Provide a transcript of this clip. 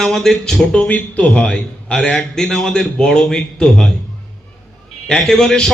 আমাদের ছোট মৃত্যু হয় আর একদিন আমাদের বড় মৃত্যু হয়। একেবারে।